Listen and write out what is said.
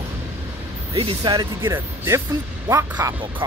They decided to get a different Walkhopper car.